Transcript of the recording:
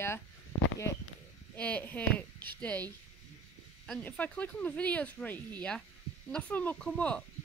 Yeah, HD. And if I click on the videos right here, nothing will come up.